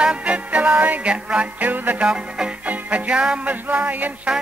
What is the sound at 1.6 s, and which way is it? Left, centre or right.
Music, right.